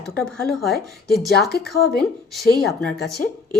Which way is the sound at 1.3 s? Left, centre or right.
Left.